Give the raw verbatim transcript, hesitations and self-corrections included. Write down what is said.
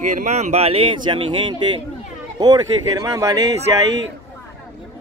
Germán Valencia, mi gente. Jorge Germán Valencia ahí.